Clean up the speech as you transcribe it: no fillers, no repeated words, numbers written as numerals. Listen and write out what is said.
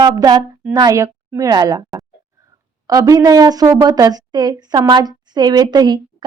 जबाबदार नायक मिळाला. अभिनयासोबतच ते समाजसेवेतही.